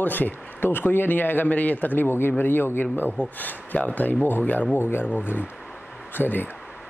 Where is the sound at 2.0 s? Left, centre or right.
Left.